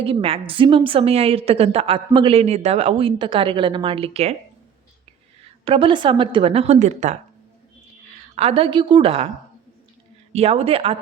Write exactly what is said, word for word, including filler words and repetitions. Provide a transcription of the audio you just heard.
Maximum ಸಮಯ ಇರ್ತಕ್ಕಂಥ ಆತ್ಮಗಳೇನಿದ್ದಾವೆ, ಅವು ಇಂಥ ಕಾರ್ಯಗಳನ್ನು ಮಾಡಲಿಕ್ಕೆ ಪ್ರಬಲ ಸಾಮರ್ಥ್ಯವನ್ನು ಹೊಂದಿರ್ತವೆ. ಆದಾಗ್ಯೂ ಕೂಡ ಯಾವುದೇ ಆತ್ಮ.